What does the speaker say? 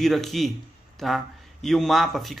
Aqui, tá? E o mapa fica